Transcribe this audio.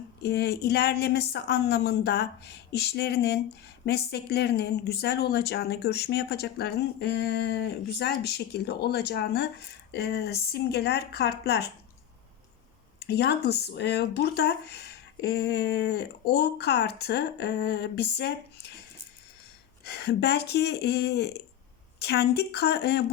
İlerlemesi anlamında işlerinin, mesleklerinin güzel olacağını, görüşme yapacaklarının güzel bir şekilde olacağını simgeler kartlar. Yalnız burada o kartı bize belki kendi